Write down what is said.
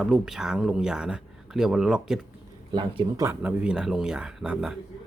รูปช้างลงยานะเขาเรียกว่าล็อกเก็ตรางเข็มกลัดนะพี่ๆนะลงยานะครับนะ